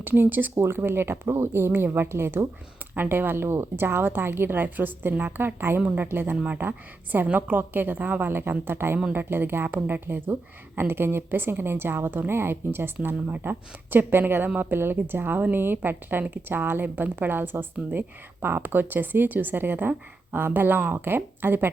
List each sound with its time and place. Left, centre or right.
0.0 s speech: right
5.8 s speech: right
6.1 s speech: right
6.3 s speech: centre
6.6 s speech: right